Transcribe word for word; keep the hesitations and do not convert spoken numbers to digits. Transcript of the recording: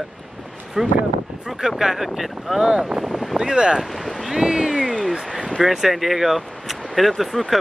Fruit Cup, Fruit Cup guy hooked it up. Look at that. Jeez. If you're in San Diego, hit up the Fruit Cup.